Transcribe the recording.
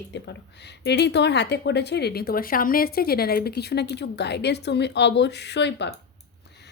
দেখতে পারো। রিডিং তোমার হাতে করেছে, রিডিং তোমার সামনে এসছে, জেনে রাখবে কিছু না কিছু গাইডেন্স তুমি অবশ্যই পাবে।